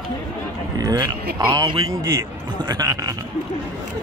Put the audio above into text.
Yeah, all we can get.